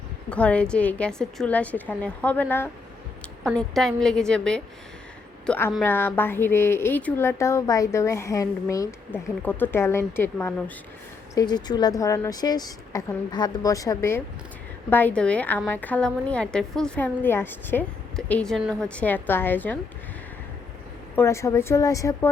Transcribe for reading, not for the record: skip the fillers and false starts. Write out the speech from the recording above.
ঘরে যে গ্যাসের চুলা সেখানে হবে না, অনেক টাইম লেগে যাবে। তো আমরা বাহিরে এই চুলাটাও by the way handmade, দেখেন কত ট্যালেন্টেড মানুষ। সেই যে চুলা ধরানো শেষ, এখন ভাত বসাবে। By the way আমার খালামণি আর তার ফুল ফ্যামিলি আসছে, তো এই জন্য হচ্ছে এত আয়োজন। ওরা সবাই চলে আসার পর।